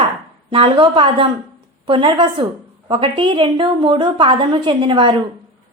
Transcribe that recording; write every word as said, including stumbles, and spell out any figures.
నాలుగవ పాదం, పునర్వసు ఒకటి రెండు మూడు పాదము చెందినవారు.